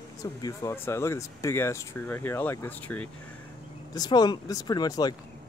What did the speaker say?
So beautiful outside. Look at this big ass tree right here. I like this tree. This is pretty much like